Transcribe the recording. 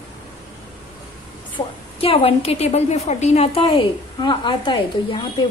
क्या 1 के टेबल में 14 आता है? हाँ आता है, तो यहाँ पे।